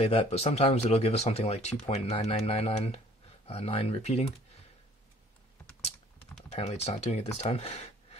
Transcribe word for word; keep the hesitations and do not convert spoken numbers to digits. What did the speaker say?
That, but sometimes it'll give us something like two point nine nine nine nine nine repeating. Apparently it's not doing it this time.